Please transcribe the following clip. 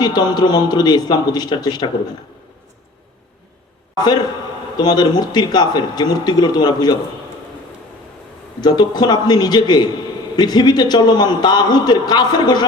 তন্ত্র মন্ত্র দিয়ে ইসলাম প্রতিষ্ঠার চেষ্টা করবে না। কাফের তোমাদের মূর্তির কাফের, যে মূর্তিগুলো তোমরা পূজা করো। যতক্ষণ আপনি নিজেকে পৃথিবীতে চলমান তাগুতের কাফের ঘোষণা।